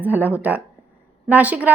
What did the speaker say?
झाला होता. नाशिक.